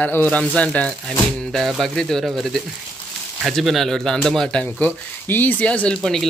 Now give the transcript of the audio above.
ஒரு ரம்ஜான் டைம், ஐ மீன் இந்த பக்ரீத் வேறு வருது, ஹஜ் நாள் வருது, அந்த மாதிரி டைமுக்கோ ஈஸியாக செல் பண்ணிக்கலாம்.